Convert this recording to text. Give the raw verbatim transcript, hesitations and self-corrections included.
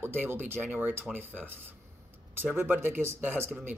Day will be January twenty-fifth. To everybody that gives, that has given me